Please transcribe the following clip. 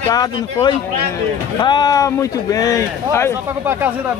Não foi? Ah, muito bem. Aí, só pra comprar caseira.